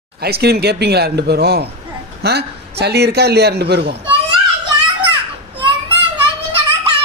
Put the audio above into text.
Ice cream கேட்பீங்களா ரெண்டு பேரும்? ஆ, சளி இருக்கா இல்லையா ரெண்டு பேருக்கும்?